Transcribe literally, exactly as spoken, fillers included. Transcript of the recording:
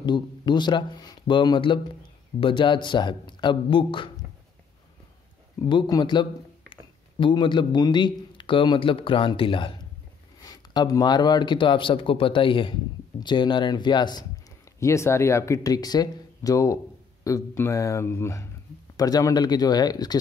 दूसरा, ब मतलब बजाज साहब। अब बुक, बुक मतलब बू मतलब बूंदी, क मतलब क्रांतिलाल। अब मारवाड़ की तो आप सबको पता ही है, जयनारायण व्यास। ये सारी आपकी ट्रिक से जो प्रजामंडल के जो है इसके।